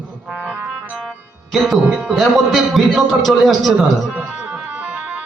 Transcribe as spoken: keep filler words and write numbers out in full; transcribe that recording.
কিন্তু এর মধ্যে ভিন্নতা চলে আসছে দাদা।